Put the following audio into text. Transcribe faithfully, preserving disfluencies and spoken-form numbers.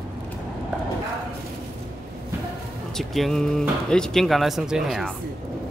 一间，欸，一间敢若算这尔。